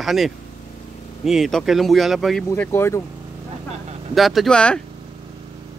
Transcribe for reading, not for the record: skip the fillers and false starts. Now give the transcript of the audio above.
Hanif. Ni token lembu yang 8,000 seekor itu. Dah terjual eh?